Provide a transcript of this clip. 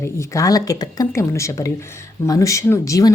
ಈ ಕಾಲಕ್ಕೆ ತಕ್ಕಂತೆ ಮನುಷ್ಯನು ಜೀವನ.